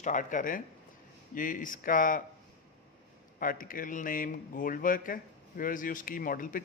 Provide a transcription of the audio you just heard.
Start कर रहे हैं। ये इसका article name gold work है। व्यूअर्स, ये उसकी मॉडल।